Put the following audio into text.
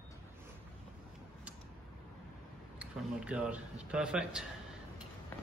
Front mudguard is perfect.